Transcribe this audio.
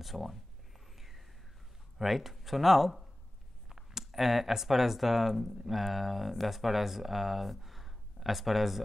So on, right. So, now as far as